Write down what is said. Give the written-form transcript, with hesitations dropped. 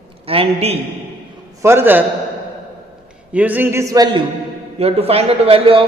and D. Further, using this value, you have to find out the value of.